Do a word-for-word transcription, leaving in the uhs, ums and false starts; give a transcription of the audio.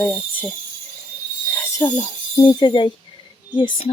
যাচ্ছে। চলো নিচে যাই, গিয়ে।